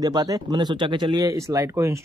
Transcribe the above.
दे पाते। मैंने सोचा कि चलिए इस लाइट को।